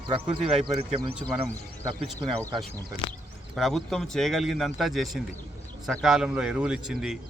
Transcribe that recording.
ప్రకృతి వైపరీత్యం నుంచి మనం తప్పించుకునే అవకాశం ఉంటుంది. ప్రభుత్వం చేయగలిగిందంతా చేసింది. సకాలంలో ఎరువులు ఇచ్చింది.